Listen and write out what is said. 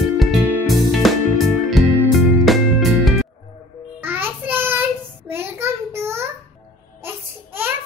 Hi friends, welcome to SF.